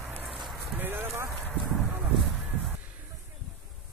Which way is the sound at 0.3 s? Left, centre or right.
Centre.